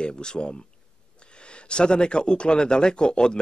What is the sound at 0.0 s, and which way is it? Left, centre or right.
Speech, left.